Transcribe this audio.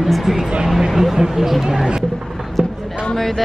There's an Elmo.